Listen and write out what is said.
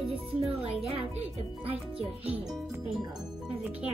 It just smells like that. It bites your hand, finger, as it can.